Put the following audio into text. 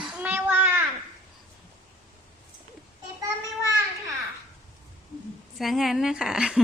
ไม่ว่าง เปเปอร์ไม่ว่างค่ะ ซะงั้นนะคะ